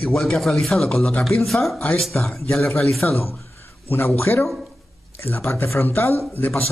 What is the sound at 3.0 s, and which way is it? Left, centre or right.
Speech, left.